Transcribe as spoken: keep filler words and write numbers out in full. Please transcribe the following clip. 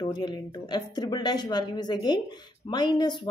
Factorial into f triple dash value is again minus.